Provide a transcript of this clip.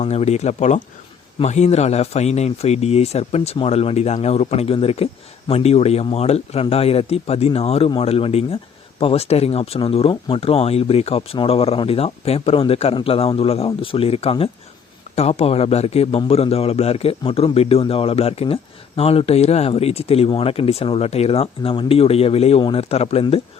வாங்க வீடியோக்குள்ள போகலாம். மஹிந்திராவில் 595 DI Sarpanch model வண்டி தாங்க விற்பனைக்கு வந்திருக்கு. வண்டியுடைய மாடல் 2016 மாடல் வண்டிங்க. Power steering option வந்து வரும் மற்றும் ஆயில் பிரேக் ஆப்ஷனோட வர்ற வண்டி தான். பேப்பர் வந்து கரண்ட்டில் தான் வந்து உள்ளதாக வந்து சொல்லியிருக்காங்க. டாப் அவைலபிளாக இருக்குது, பம்பர் வந்து அவைலபிளாக இருக்குது மற்றும் பெட்டு வந்து அவைலபிளாக இருக்குங்க. நாலு டயரும் ஆவரேஜ் தெளிவான கண்டிஷனில் உள்ள டயர் தான். இந்த வண்டியுடைய விலை ஓனர் தரப்புலேருந்து